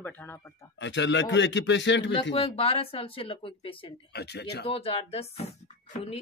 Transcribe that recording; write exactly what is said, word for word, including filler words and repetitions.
बैठाना पड़ता। अच्छा, लकवे की पेशेंट भी थी? लकवे बारह साल से लकवे की पेशेंट है। अच्छा अच्छा। ये दो हजार दस।